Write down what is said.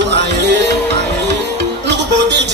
Aye, nugu.